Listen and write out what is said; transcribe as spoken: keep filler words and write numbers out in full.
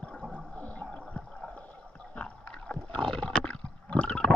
(no speech)